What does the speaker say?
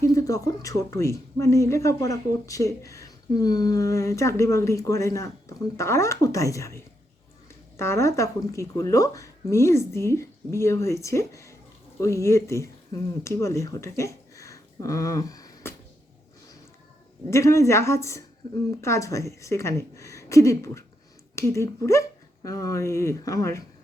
কিন্তু তখন ছোটোই, মানে লেখাপড়া করছে, চাকরি বাকরি করে না, তখন তারা কোথায় যাবে? তারা তখন কী করলো, মেজদির বিয়ে হয়েছে ওই ইয়েতে, কী বলে ওটাকে, যেখানে জাহাজ কাজ হয় সেখানে, খিদিরপুরে ওই আমার।